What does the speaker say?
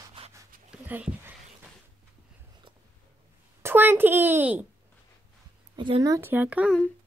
Okay. 20! I don't know, here I come.